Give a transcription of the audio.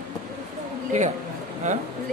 ठीक है, हाँ।